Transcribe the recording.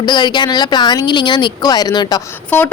Food കഴിക്കാനുള്ള പ്ലാനിങ്ങിൽ ഇങ്ങനെ നിൽക്കുമായിരുന്നു കേട്ടോ. ഫോട്ടോ.